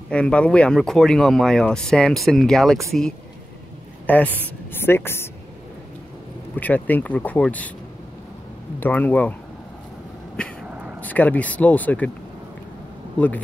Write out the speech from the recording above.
And by the way, I'm recording on my Samsung Galaxy S6, which I think records darn well. It's got to be slow so it could look.